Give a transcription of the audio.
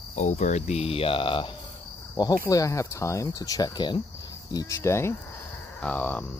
Over the, well, hopefully I have time to check in each day.